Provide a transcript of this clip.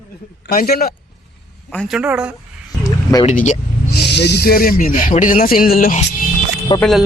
വാങ്ങിച്ചോണ്ടോ, വാങ്ങിച്ചോണ്ടോ. ഇവിടെ ഇരിക്കാം. വെജിറ്റേറിയൻ മീൻ. ഇവിടെ ഇരുന്ന സീനില്ലല്ലോ, കുഴപ്പമില്ലല്ലോ.